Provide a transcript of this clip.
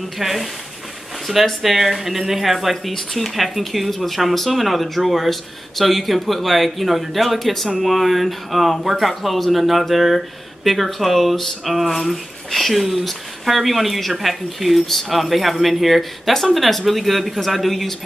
Okay, so that's there. And then they have like these two packing cubes, which I'm assuming are the drawers. So you can put like, you know, your delicates in one, workout clothes in another, bigger clothes, shoes, however you want to use your packing cubes. They have them in here. That's something that's really good because I do use